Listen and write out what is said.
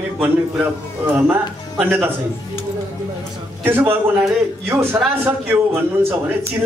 भन्ने कुरामा अन्यथा छैन। त्यसो भएको हुनाले यो सरासर के हो भन्नुहुन्छ भने चीन।